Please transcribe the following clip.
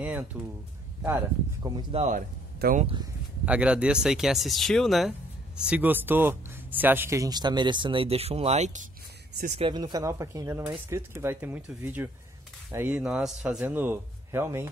Cara, ficou muito da hora. Então, agradeço aí quem assistiu, né? Se gostou, se acha que a gente tá merecendo aí, deixa um like. Se inscreve no canal pra quem ainda não é inscrito, que vai ter muito vídeo aí nós fazendo realmente.